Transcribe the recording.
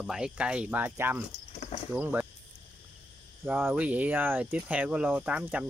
7 cây 300 chuẩn bị. Rồi quý vị ơi, tiếp theo có lô 800.